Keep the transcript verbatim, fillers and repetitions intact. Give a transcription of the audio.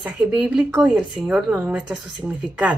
Pasaje bíblico y el Señor nos muestra su significado.